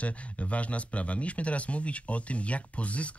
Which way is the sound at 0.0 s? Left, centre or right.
Left.